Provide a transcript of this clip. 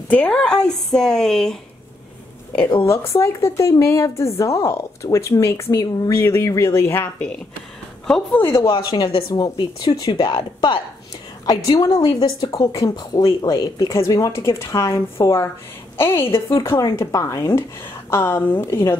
Dare I say, it looks like that they may have dissolved, which makes me really, really happy. Hopefully the washing of this won't be too, too bad, but I do want to leave this to cool completely because we want to give time for A, the food coloring to bind, you know,